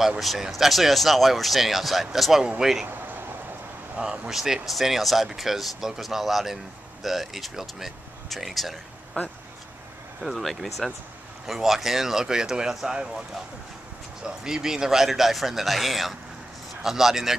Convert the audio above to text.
Why we're standing. Actually, that's not why we're standing outside. That's why we're waiting. We're standing outside because Loco's not allowed in the HB Ultimate Training Center. What? That doesn't make any sense. We walked in, Loco, you have to wait outside, walk out. So, me being the ride or die friend that I am, I'm not in there.